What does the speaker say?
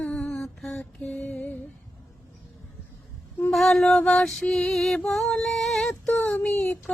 থাকে। ভালোবাসি বলে তুমি।